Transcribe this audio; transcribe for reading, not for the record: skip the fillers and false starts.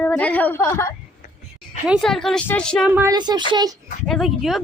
Merhaba. Neyse arkadaşlar, Çınar maalesef eve gidiyor.